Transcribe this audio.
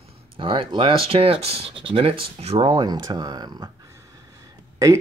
All right, last chance, and then it's drawing time. 8